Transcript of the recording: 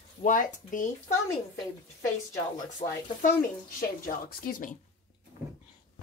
What the foaming face gel looks like. The foaming shave gel, excuse me.